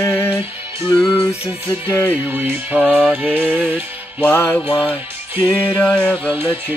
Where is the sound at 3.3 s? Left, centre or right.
Centre.